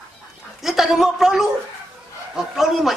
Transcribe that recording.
Ib tag nws muaj plaub lub, plaub lub mas.